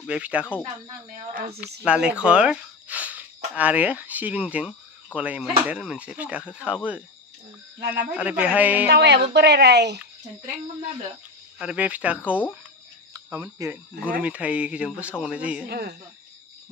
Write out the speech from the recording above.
बे फिथाखौ नालेंखर आरो सिबिंजों गलाय मोनदेर मोनसे फिथाखौ खावो। आरो बेहाय तावायाबो बोरायराय। आरो बे फिथाखौ मामोन बे गुर मेथाइजोंबो सावनाय जायो।